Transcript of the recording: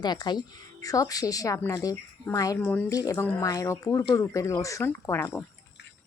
দেখাই। সব শেষে আপনাদের মায়ের মন্দির এবং মায়ের অপূর্ব রূপের দর্শন করাবো।